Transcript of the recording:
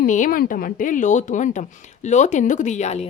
ఏమంటామంటే లోతు అంటాం. లోతు ఎందుకు తీయాలి?